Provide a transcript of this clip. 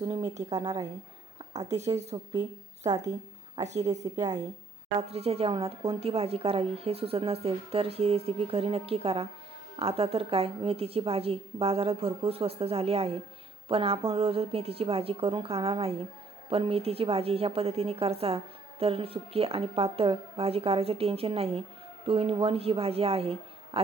मेथी करणार आहे. अतिशय सोपी साधी अशी रेसिपी आहे. रात्रीच्या जेवणात कोणती भाजी करावी हे सुचत नसेल तर ही रेसिपी घरी नक्की करा. आता तर काय मेथीची भाजी बाजारात भरपूर स्वस्त झाली आहे, पण आपण रोजच मेथीची भाजी करून खाणार नाही. पण मेथीची भाजी ह्या पद्धतीने करसाल तर सुकी आणि पातळ भाजी करायचं टेन्शन नाही. 2 in 1 ही भाजी आहे.